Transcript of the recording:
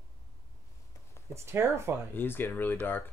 It's terrifying. He's getting really dark.